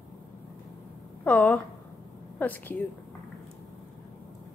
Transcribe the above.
Oh, that's cute.